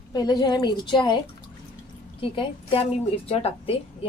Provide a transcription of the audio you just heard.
पहिले ज्या ह्या मिरच्या आहेत, ठीक आहे, त्या मी मिरच्या टाकते.